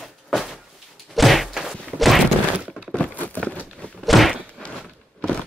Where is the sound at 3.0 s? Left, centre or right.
Left.